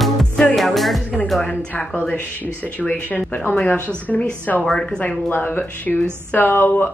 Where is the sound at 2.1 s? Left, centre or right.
Left.